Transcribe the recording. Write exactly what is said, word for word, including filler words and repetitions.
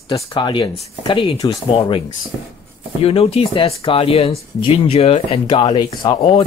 The scallions, cut it into small rings. You'll notice that scallions, ginger and garlic are all